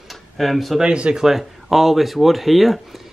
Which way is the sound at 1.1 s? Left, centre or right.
Centre.